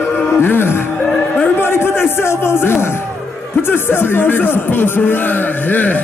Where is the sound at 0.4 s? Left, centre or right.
Left.